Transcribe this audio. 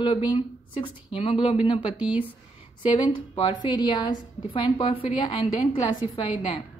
Sixth, hemoglobinopathies. Seventh, porphyrias. Define porphyria and then classify them.